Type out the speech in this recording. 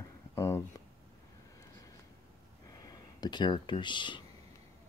of the characters.